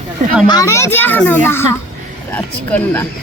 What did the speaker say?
আরে জাহানারা। রাজকন্যা।